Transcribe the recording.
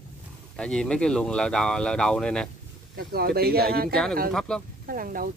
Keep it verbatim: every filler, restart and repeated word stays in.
Tại vì mấy cái luồng lờ đầu lờ đầu này nè, cái tỷ lệ dính cá nó cũng thấp lắm. Cái lần đầu.